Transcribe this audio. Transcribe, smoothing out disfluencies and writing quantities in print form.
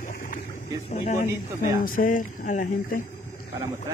Es muy bonito, conocer a la gente. Para mostrar.